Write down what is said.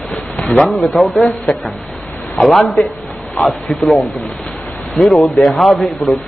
One without a second, అలాంటి ఆ స్థితిలో ఉంటుంది. మీరు ఇప్పుడు.